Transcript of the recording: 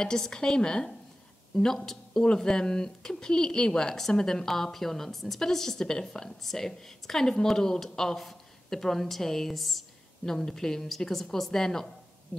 A disclaimer, not all of them completely work. Some of them are pure nonsense, but it's just a bit of fun. So it's kind of modelled off the Brontes nom de plumes, because of course they're not